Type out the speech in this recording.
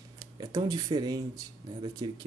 É tão diferente, né, daquele que